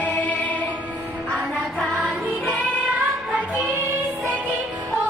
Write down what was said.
あなたに出会った奇跡。